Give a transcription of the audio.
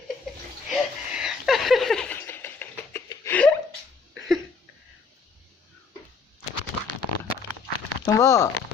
Tunggu.